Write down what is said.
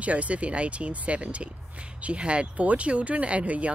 Joseph in 1870. She had 4 children and her